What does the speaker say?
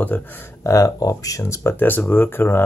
other options, but there's a workaround.